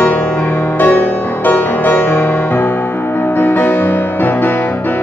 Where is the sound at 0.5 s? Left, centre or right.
Left.